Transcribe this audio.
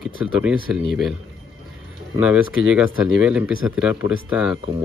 Quitas el tornillo, es el nivel. Una vez que llega hasta el nivel, empieza a tirar por esta como